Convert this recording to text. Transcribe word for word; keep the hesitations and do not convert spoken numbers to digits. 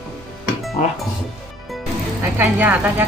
好了，来看一下大家。